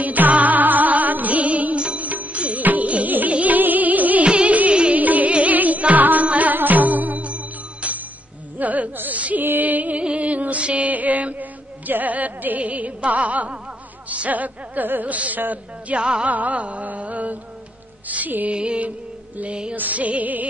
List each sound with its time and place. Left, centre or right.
0.0 s music: right
4.9 s music: right
9.4 s music: right
14.0 s speech: right
15.9 s music: right
16.3 s carnatic music: right
18.0 s music: right
18.5 s music: right
19.7 s carnatic music: right